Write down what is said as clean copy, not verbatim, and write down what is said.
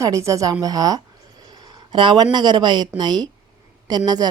साडीचा जांभळा हा. रावांना गरबा येत नाही, त्यांना जरा.